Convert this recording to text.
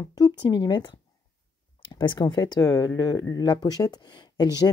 Tout petit millimètre, parce qu'en fait, la pochette, elle gêne.